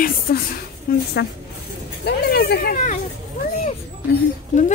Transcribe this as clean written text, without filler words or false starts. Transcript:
Estos, ¿dónde están? ¿Dónde los dejé? ¿Dónde?